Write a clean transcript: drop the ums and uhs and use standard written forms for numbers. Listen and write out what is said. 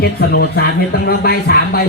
เฮ็ดโสนดสามเฮ็ดตั้งแต่บ่าย 3 บ่าย